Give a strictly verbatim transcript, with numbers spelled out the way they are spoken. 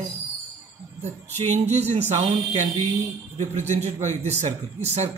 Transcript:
The changes in sound can be represented by this circle. इस circle.